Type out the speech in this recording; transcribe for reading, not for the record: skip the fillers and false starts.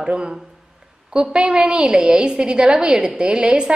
குப்பைமேனி இலையை சிறிதளவு எடுத்து லேசாக.